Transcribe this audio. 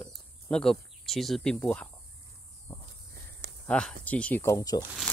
那个其实并不好。啊，继续工作。